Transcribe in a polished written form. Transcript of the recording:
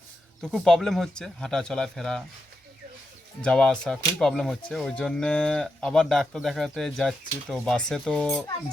তো খুব প্রবলেম হচ্ছে, হাঁটা চলাফেরা যাওয়া আসা খুবই প্রবলেম হচ্ছে। ওই জন্যে আবার ডাক্তার দেখাতে যাচ্ছি। তো বাসে তো।